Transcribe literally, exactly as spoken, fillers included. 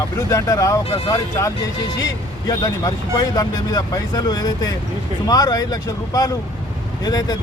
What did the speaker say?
అభివృద్ధి అంటారా? ఒకసారి చాలు చేసేసి ఇక దాన్ని మర్చిపోయి దాని మీద పైసలు ఏదైతే సుమారు ఐదు లక్షల రూపాయలు ఏదైతే.